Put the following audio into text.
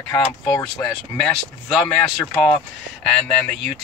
com/themasterpaul, and then the